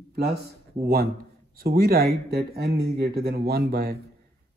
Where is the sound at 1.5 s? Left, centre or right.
Right.